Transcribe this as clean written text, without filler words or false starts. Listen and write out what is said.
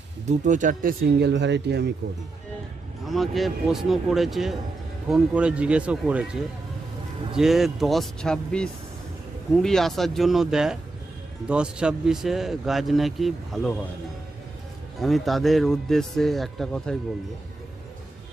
দুটো চারটে single variety আমি করি। আমাকে প্রশ্ন করেছে, ফোন করে জিজ্ঞেসও করেছে যে 10-26 কুঁড়ি আসার জন্য দেয়, 10-26-এ গাছ নাকি ভালো হয় না। আমি তাদের উদ্দেশ্যে একটা কথাই বলবো।